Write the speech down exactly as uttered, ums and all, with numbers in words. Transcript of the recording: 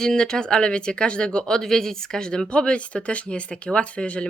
Czas, ale wiecie, każdego odwiedzić, z każdym pobyć, to też nie jest takie łatwe, jeżeli